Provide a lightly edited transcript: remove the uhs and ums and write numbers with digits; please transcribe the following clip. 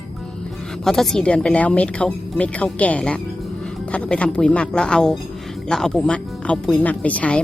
เพราะถ้า4 เดือนไปแล้วเม็ดเขาแก่แล้ว ถ้าเราไปทำปุ๋ยหมักแล้วเอาปุ๋ยหมักไปใช้